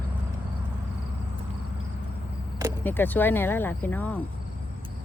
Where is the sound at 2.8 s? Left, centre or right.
Centre.